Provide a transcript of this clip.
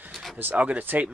Is I'll get a tape